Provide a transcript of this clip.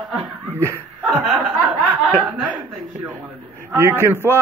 Another thing she don't want to do. You can fly.